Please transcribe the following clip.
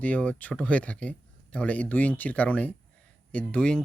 যদিও ছোট হয়ে থাকে, তাহলে এই 2 ইঞ্চির কারণে এই 2 ইঞ্চি।